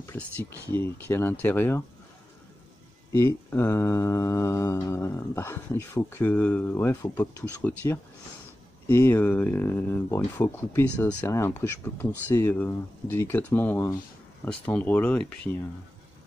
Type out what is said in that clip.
Plastique qui est à l'intérieur. Et bah, il faut que, ouais, faut pas que tout se retire. Et bon, une fois coupé, ça c'est rien. Après, je peux poncer délicatement à cet endroit-là et puis.